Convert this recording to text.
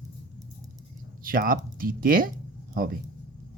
চাপ দিতে হবে।